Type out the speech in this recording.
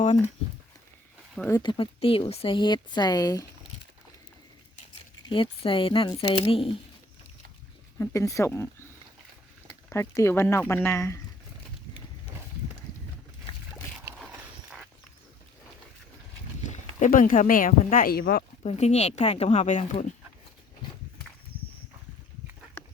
น บ่อึดแต่ผักติ้วใส่เห็ด ใส่เห็ดใส่นั่นใส่นี่ มันเป็นส้ม ผักติ้วบ้านนอกบ้านนา ไปเบิ่งเฒ่าแม่เพิ่นได้อยู่บ่ เพิ่นคือแยกทางกับเฮาไปทางพุ้น